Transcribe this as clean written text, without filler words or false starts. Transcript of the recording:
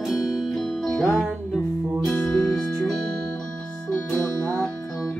Trying to force these dreams that will not come.